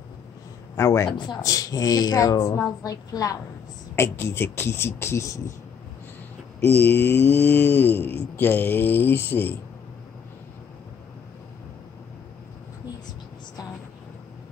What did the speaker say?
I wag my tail. Your breath smells like flowers. I get a kissy kissy. Ooh, Daisy. Please, please stop.